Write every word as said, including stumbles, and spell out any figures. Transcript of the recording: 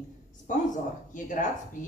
Sponzor je Graz.